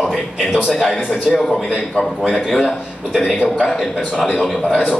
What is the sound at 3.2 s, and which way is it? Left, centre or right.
Speech, left.